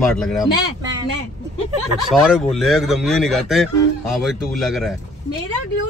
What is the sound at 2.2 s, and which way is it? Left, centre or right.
Speech, centre.